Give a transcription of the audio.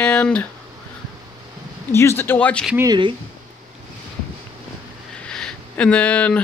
And used it to watch Community. And then